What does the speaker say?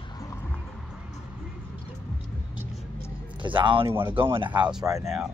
Because I only want to go in the house right now.